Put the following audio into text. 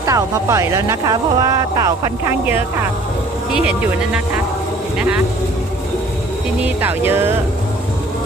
เต่ามาปล่อยแล้วนะคะ เพราะว่าเต่าค่อนข้างเยอะค่ะ ที่เห็นอยู่นั่นนะคะ เห็นไหมคะ ที่นี่เต่าเยอะ